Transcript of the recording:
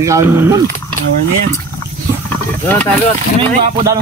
Awan niya. Ano yung gwapo daw?